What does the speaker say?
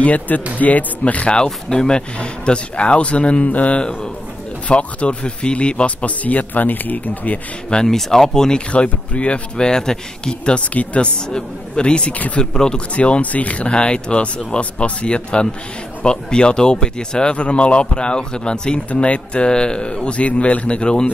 Mietet jetzt, man kauft nicht mehr. Das ist auch so ein Faktor für viele. Was passiert, wenn mein Abo nicht kann überprüft werden kann? Gibt das Risiken für Produktionssicherheit? Was passiert, wenn bei Adobe die Server mal abrauchen, wenn das Internet aus irgendwelchen Gründen